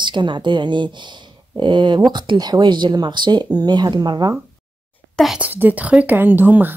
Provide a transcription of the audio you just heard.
كنعطي يعني وقت الحوايج ديال ال marché، mais هاد المرة طحت في des trucs عندهم.